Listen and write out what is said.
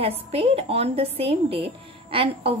Has paid on the same date and a